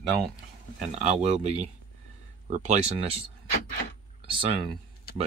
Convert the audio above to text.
Don't, and I will be replacing this soon. But